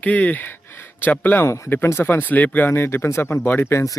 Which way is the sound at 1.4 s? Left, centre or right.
Left.